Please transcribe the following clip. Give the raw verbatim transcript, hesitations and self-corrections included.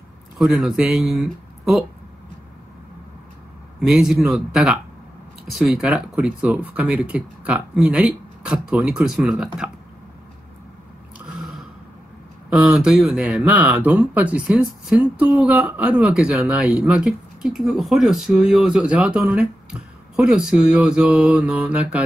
捕虜の全員を命じるのだが、周囲から孤立を深める結果になり、葛藤に苦しむのだった。うん、というね、まあ、ドンパチ、戦、戦闘があるわけじゃない。まあ、結局、捕虜収容所、ジャワ島のね、捕虜収容所の中